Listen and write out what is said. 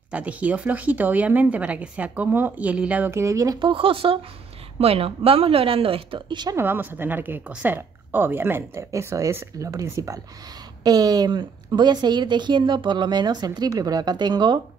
Está tejido flojito, obviamente, para que sea cómodo y el hilado quede bien esponjoso. Bueno, vamos logrando esto y ya no vamos a tener que coser, obviamente. Eso es lo principal. Voy a seguir tejiendo por lo menos el triple, porque acá tengo